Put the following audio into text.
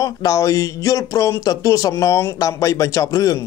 ដោយយល់ព្រមទទួលសំណងដើម្បីបញ្ចប់រឿង។